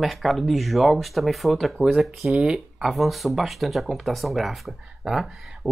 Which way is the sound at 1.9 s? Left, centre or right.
Centre.